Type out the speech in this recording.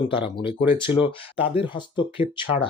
তারা মনে করেছিল তাদের হস্তক্ষেপ ছাড়া।